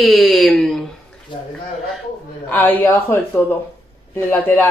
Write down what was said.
Y ahí abajo del todo, en el lateral.